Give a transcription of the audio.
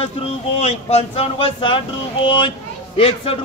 रुपये, 55 रुपये, 60 रुपये, 61.